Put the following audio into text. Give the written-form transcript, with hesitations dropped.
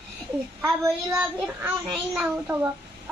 اذهب إلى فرعون إنه طغى.